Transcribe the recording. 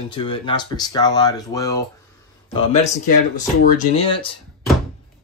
Into it. Nice big skylight as well. Medicine cabinet with storage in it.